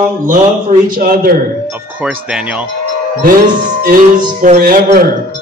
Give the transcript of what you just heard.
Love for each other. Of course, Daniel. This is forever.